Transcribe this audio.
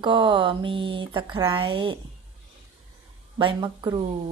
ก็มีตะไคร้ ใบมะกรู